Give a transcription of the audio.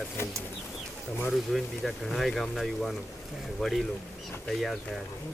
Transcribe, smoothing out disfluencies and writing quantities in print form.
થઈ છે. તમારું જોઈને બીજા ઘણાય ગામના યુવાનો, વડીલો તૈયાર થયા છે.